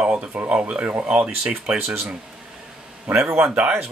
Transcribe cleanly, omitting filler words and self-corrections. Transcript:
All these safe places, and when everyone dies,